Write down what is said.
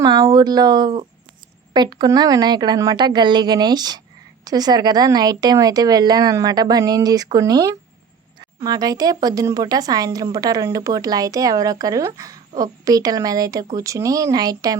మా ఊర్లో పెట్టుకున్న వినాయకుడు అనమాట, గల్లీ గణేష్. చూసారు కదా, నైట్ టైం అయితే వెళ్ళాను అనమాట బండిని తీసుకుని. మాకైతే పొద్దున పూట సాయంత్రం పూట రెండు పూటలు అయితే ఎవరొకరు ఒక పీటల మీద అయితే కూర్చుని నైట్ టైం.